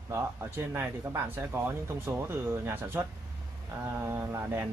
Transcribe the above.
Đó, ở trên này thì các bạn sẽ có những thông số từ nhà sản xuất, là đèn.